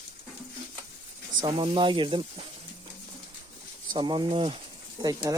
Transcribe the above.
Samanlığa girdim. Samanlığı tekneler.